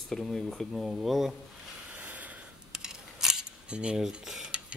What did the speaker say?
Стороны выходного вала имеют.